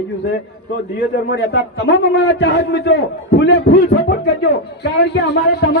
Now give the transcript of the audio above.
ગયું છે. તો દિયોદરમાં રહેતા તમામ અમારા ચાહક મિત્રો, ફૂલે ફૂલ સપોર્ટ કરજો, કારણ કે અમારે તમારા.